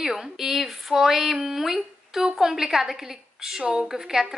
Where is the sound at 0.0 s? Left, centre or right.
Centre.